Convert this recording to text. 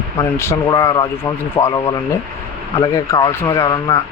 మన ఇన్స్టాని కూడా రాజు ఫార్మ్స్ని ఫాలో అవ్వాలండి. అలాగే కావాల్సిన వారు ఎవరన్నా.